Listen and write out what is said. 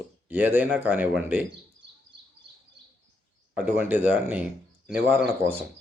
ఏదైనా కానివ్వండి, అటువంటి దాన్ని నివారణ కోసం.